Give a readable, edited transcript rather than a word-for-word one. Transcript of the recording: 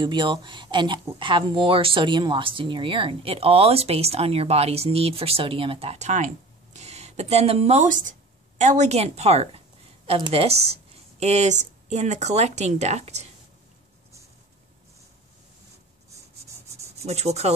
Tubule and have more sodium lost in your urine. It all is based on your body's need for sodium at that time. But then the most elegant part of this is in the collecting duct, which we'll color.